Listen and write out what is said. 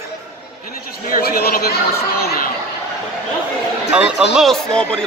And it just mirrors you a little bit more swole now. A little slow, but he